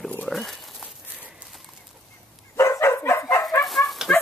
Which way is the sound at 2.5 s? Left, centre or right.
Left.